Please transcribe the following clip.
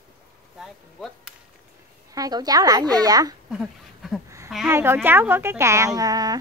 Hai cậu cháu làm gì vậy? Hai cậu cháu có cái càng.